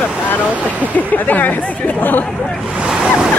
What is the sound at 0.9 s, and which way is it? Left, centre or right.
Speech, left.